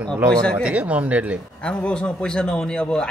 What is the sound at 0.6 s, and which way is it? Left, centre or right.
Speech, centre.